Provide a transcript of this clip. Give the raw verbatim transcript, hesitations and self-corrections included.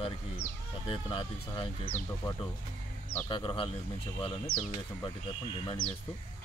వారికి పెద్ద ఎత్తున ఆర్థిక సహాయం చేయడంతో పాటు పక్కా గృహాలు నిర్మించి ఇవ్వాలని తెలుగుదేశం పార్టీ తరఫున డిమాండ్ చేస్తూ.